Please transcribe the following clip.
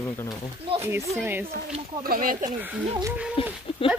No canal. Nossa, isso mesmo. Comenta no vídeo. Não, não, não, não.